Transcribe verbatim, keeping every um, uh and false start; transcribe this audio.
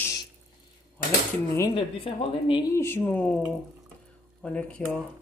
Olha que lindo, é bife a rolê mesmo. Olha aqui, ó.